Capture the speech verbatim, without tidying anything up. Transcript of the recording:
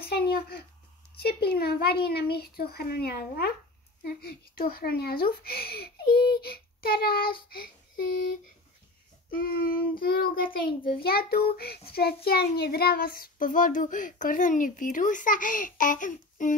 Senio przypilnowali na miejscu ochroniarza, miejscu ochroniarzów. I teraz y, mm, druga część wywiadu, specjalnie dla Was z powodu koronawirusa. E,